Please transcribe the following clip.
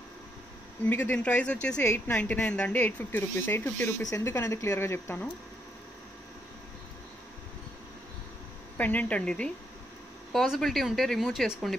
మీకు దీని ప్రైస్ వచ్చేసి 899 అండి, 850 రూపీస్. 850 రూపీస్ ఎందుకు అనేది క్లియర్గా చెప్తాను. పెండెంట్ అండి ఇది. పాసిబిలిటీ ఉంటే రిమూవ్ చేసుకోండి.